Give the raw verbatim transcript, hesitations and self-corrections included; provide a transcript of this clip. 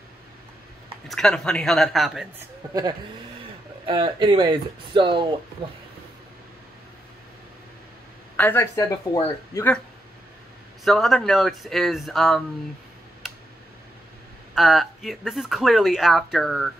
It's kind of funny how that happens. uh, anyways, so, as I've said before, you can... So other notes is, um, uh, this is clearly after